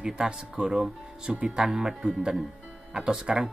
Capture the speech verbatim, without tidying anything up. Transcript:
Sekitar Segoro Supitan Medunten atau sekarang.